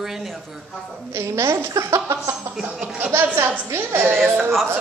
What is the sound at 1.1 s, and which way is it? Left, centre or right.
A woman's voice, right.